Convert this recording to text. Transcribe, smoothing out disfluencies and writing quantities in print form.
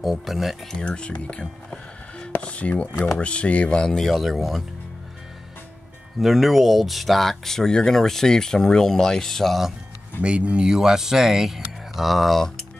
Open it here so you can see what you'll receive on the other one. They're new old stock, so you're going to receive some real nice made in USA.